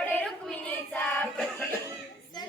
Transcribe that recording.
रुक्मिणीचा पती.